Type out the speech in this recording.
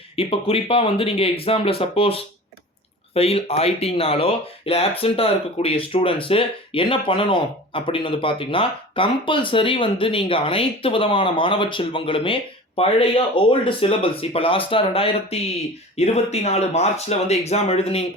இப்போ குறிப்பாக வந்து நீங்கள் எக்ஸாமில் சப்போஸ் ஃபெயில் ஆயிட்டீங்கனாலோ இல்லை ஆப்சண்ட்டாக இருக்கக்கூடிய ஸ்டூடெண்ட்ஸு என்ன பண்ணணும் அப்படின்னு வந்து பார்த்தீங்கன்னா, கம்பல்சரி வந்து நீங்கள் அனைத்து விதமான மாணவ செல்வங்களுமே பழைய ஓல்டு சிலபஸ், இப்போ லாஸ்ட்டாக 2024 மார்ச்சில் வந்து எக்ஸாம் எழுதுனீங்க.